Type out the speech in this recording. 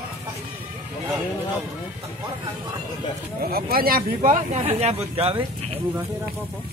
Apa nyambi, Pak? Nyambi nyambut gawe. Munggah ora apa-apa.